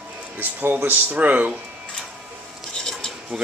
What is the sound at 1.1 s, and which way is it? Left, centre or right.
Speech, right.